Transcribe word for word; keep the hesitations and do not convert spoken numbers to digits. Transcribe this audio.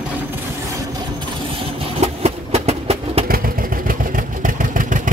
(no speech)